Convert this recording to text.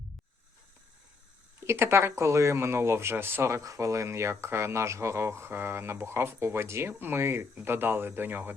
І тепер, коли минуло вже 40 хвилин, як наш горох набухав у воді, ми додали до нього